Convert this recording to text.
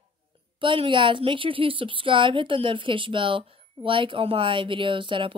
But anyway, guys, make sure to subscribe, hit the notification bell, like all my videos that I upload.